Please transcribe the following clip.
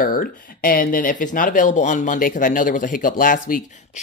3rd. And then if it's not available on Monday, because I know there was a hiccup last week,